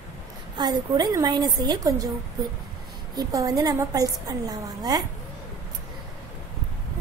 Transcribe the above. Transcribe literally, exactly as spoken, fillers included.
அது கூட இந்த மைனஸ் செய்ய கொஞ்சம் உப்பு. இப்போ வந்து நம்ம பல்ஸ் பண்ணலாம் வாங்க.